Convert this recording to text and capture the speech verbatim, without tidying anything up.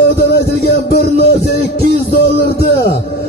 Aytilgan bir narsa ikki yuz dollarni.